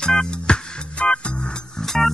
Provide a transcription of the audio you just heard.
(no speech)